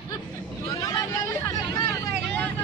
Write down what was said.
Yo no me voy a saltar, güey.